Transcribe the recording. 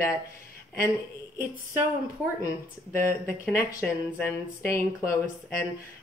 And it's so important, the connections and staying close and